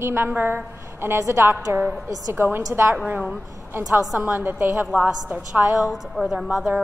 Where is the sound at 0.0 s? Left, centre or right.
Right.